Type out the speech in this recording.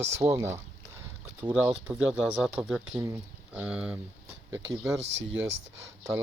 Przesłona, która odpowiada za to, w jakiej wersji jest ta.